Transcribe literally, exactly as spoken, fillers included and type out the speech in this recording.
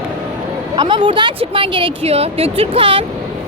Ama buradan çıkman gerekiyor. Göktürk Kağan.